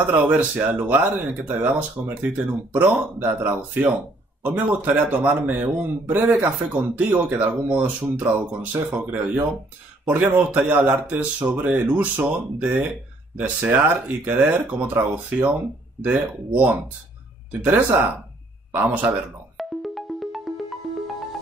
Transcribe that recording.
Traduversia, el lugar en el que te ayudamos a convertirte en un pro de la traducción. Hoy me gustaría tomarme un breve café contigo, que de algún modo es un traduconsejo, creo yo, porque me gustaría hablarte sobre el uso de desear y querer como traducción de want. ¿Te interesa? Vamos a verlo.